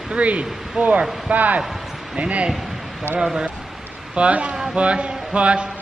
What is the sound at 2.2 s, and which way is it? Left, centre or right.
Speech, right.